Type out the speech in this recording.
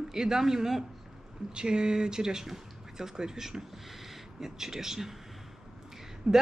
И дам ему черешню. Хотела сказать вишню. Нет, черешню.